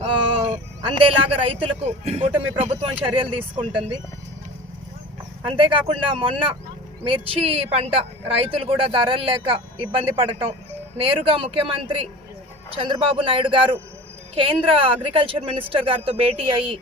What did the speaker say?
అందేలాగా రైతులకు కూటమి ప్రభుత్వం చర్యలు తీసుకుంటుంది. అంతేకాకుండా మొన్న మిర్చి పంట రైతులు కూడా ధరలు లేక ఇబ్బంది పడటం, నేరుగా ముఖ్యమంత్రి చంద్రబాబు నాయుడు గారు కేంద్ర అగ్రికల్చర్ మినిస్టర్ గారితో భేటీ అయ్యి.